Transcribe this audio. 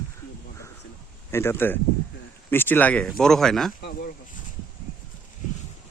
এটাতে মিষ্টি লাগে, বড় হয় না? হ্যাঁ, বড় হয়।